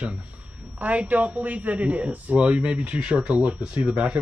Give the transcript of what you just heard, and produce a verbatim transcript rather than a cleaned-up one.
I don't believe that it is. Well, you may be too short to look, but see the back of